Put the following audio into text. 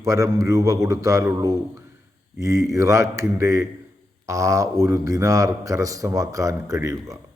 പരം രൂപ കൊടുത്താലുള്ളൂ ഈ ഇറാഖിന്റെ ആ ഒരു ദിനാർ കരസ്ഥമാക്കാൻ കഴിയുക.